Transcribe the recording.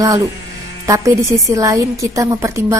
Lalu. Tapi di sisi lain kita mempertimbangkan.